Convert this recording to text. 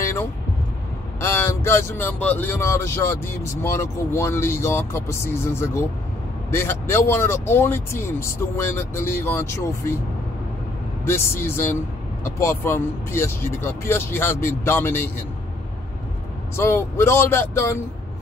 And guys, remember Leonardo Jardim's Monaco won Ligue 1 a couple seasons ago. They're one of the only teams to win the Ligue 1 trophy this season, apart from PSG, because PSG has been dominating. So with all that done,